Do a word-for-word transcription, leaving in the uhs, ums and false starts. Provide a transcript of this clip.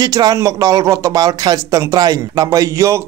ជាច្រើនមកដល់រដ្ឋបាលខេត្តស្ទឹងត្រែង ដើម្បីយក